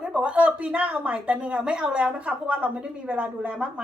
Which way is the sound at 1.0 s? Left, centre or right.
Right.